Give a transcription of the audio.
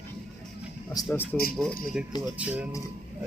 আস্তে আস্তে উঠবো। আপনি দেখতে পাচ্ছেন।